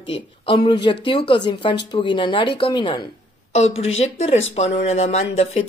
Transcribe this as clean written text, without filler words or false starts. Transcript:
Amb l'objectiu que els infants puguin anar-hi caminant. El projecte respon a una demanda feta.